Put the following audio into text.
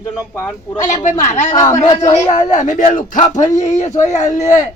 પાન પૂરો અલ્યા ભાઈ મારા અમે ચોઈ આલે, અમે બે લુખા ફરીએ છીએ, ચોઈ આલે.